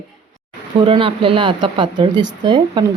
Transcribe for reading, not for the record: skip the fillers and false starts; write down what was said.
पुरण आपल्याला आता पातळ दिसतंय, पण.